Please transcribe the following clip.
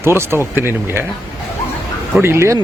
ತೋರಿಸ್ತಾ ಹೋಗ್ತೀನಿ ನಿಮಗೆ. ನೋಡಿ, ಇಲ್ಲೇನು.